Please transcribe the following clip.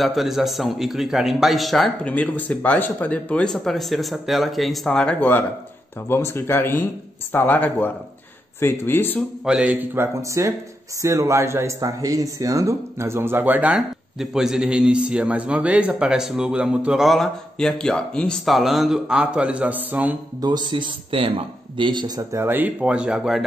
Da atualização e clicar em baixar. Primeiro você baixa para depois aparecer essa tela que é instalar agora. Então vamos clicar em instalar agora. Feito isso, olha aí o que que vai acontecer. Celular já está reiniciando, nós vamos aguardar. Depois ele reinicia mais uma vez, aparece o logo da Motorola e aqui ó, instalando a atualização do sistema. Deixa essa tela aí, pode aguardar.